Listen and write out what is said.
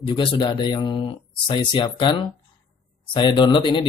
Juga sudah ada yang saya siapkan. Saya download ini.